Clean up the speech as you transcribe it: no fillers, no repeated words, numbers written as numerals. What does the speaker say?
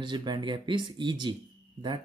Energy band gap is EG. That